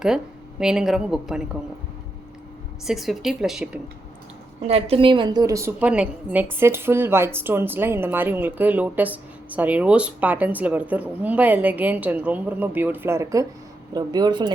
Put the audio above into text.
வேணுங்கிறவங்க புக் பண்ணிக்கோங்க. 650 plus shipping. And அடுத்துமே வந்து ஒரு super neck set, full white ஸ்டோன்ஸில் இந்த மாதிரி உங்களுக்கு lotus, sorry, rose பேட்டர்ன்ஸில் வருது. ரொம்ப எலகென்ட் அண்ட் ரொம்ப ரொம்ப பியூட்டிஃபுல்லாக இருக்குது. ஒரு பியூட்டிஃபுல்.